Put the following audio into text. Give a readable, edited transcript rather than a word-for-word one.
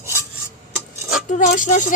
একটু রস রস।